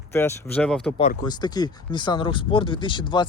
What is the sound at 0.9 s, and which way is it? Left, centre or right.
Speech, centre.